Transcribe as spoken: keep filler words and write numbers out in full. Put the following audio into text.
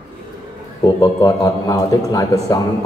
ពួកបើគាត់អត់មកទេខ្លាចព្រះសង្ឃនឹង។